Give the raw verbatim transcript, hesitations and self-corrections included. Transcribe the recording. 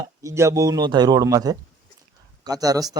ઈજા બહુ ન થાય રોડ માથે, કાચા રસ્તા.